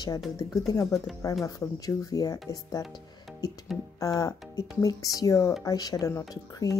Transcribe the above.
Shadow. The good thing about the primer from Juvia is that it makes your eyeshadow not to crease.